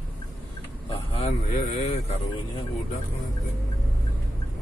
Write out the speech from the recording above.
Tahan ya, karunya budak teh.